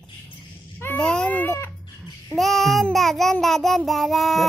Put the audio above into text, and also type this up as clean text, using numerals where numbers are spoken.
Dan dan dan dan dan dan.